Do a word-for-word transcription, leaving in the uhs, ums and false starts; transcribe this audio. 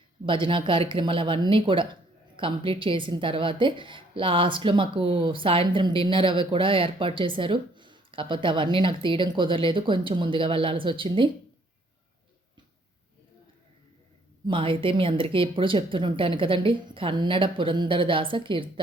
భజన కార్యక్రమాలు అవన్నీ కూడా కంప్లీట్ చేసిన తర్వాతే లాస్ట్లో మాకు సాయంత్రం డిన్నర్ అవి కూడా ఏర్పాటు చేశారు. కాకపోతే అవన్నీ నాకు తీయడం కుదరలేదు, కొంచెం ముందుగా వెళ్ళాల్సి వచ్చింది. మా అయితే మీ అందరికీ ఎప్పుడూ చెప్తూనే ఉంటాను కదండి, కన్నడ పురంధరదాస కీర్తన.